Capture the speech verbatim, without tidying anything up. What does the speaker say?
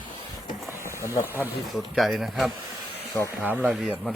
สำหรับท่านที่สนใจนะครับ สอบถามรายละเอียดมา